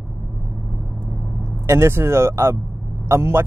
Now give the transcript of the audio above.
And this is a much